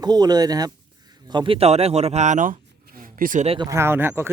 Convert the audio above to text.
คู่เลยนะครับ ของพี่ต่อได้โหระพาเนาะ พี่เสือได้กะเพรานะฮะก็คือ